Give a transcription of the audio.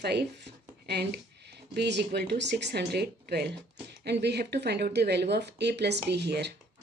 5 and b is equal to 612, and we have to find out the value of a plus b here.